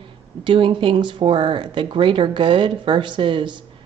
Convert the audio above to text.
Doing things for the greater good versus